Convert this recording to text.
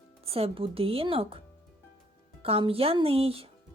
Це будинок кам'яний.